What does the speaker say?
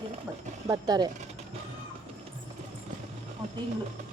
ಬರ್ತಾರೆ. ಬರ್ತಾರೆ. ಒಂದು ತಿಂಗಳು.